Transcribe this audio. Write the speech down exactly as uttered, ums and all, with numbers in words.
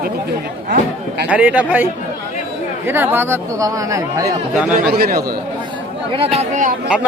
আর এটা ভাই? এটা বাজার তো জানা নাই ভাই। জানা নাই। এটা তাতে। আপনার।